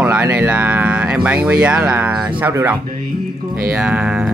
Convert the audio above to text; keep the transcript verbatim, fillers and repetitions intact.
Còn lại này là em bán với giá là sáu triệu đồng. Thì à,